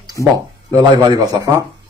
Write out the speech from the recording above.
Bon, le live arrive à sa fin.